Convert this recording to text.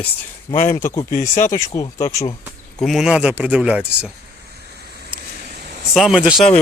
Маємо таку 50-очку, так що кому треба, придивляйтеся. Саме дешевий.